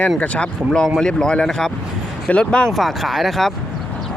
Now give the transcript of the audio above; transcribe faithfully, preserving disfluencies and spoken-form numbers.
น่นกระชับผมลองมาเรียบร้อยแล้วนะครับ เป็นรถบ้างฝากขายนะครับ